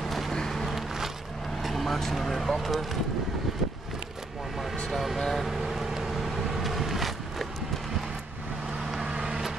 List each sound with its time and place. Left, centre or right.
0.0 s vehicle: centre
0.7 s a sound: centre
1.6 s vehicle: centre
2.1 s speech: centre
4.9 s vehicle: centre
8.9 s vehicle: centre